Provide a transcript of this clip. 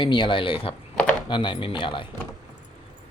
ไม่มีอะไรเลยครับ ด้านในไม่มีอะไร